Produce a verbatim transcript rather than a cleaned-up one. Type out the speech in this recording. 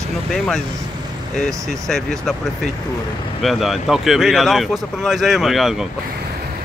Não tem mais esse serviço da prefeitura. Verdade. Tá ok, obrigado. Dá uma força pra nós aí, mano. Obrigado, Gonçalo.